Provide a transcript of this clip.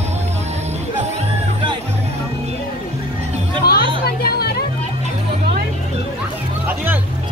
Horse बन जाओ हमारा।